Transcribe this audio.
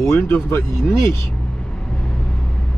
Holen dürfen wir ihn nicht.